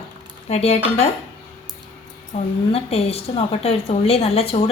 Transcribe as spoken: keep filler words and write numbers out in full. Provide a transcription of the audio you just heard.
Ready ആയിട്ടുണ്ട്. ഒന്ന് taste നോക്കട്ടെ. ഒരു തുള്ളി നല്ല ചൂട്.